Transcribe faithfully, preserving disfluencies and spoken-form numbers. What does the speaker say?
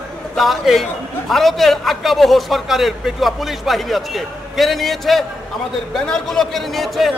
তা এই ভারতের আজ্ঞাবহ সরকারের পেটুয়া পুলিশ বাহিনী আজকে কেড়ে নিয়েছে, আমাদের ব্যানারগুলো কেড়ে নিয়েছে।